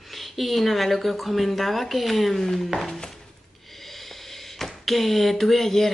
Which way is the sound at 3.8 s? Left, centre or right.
Centre.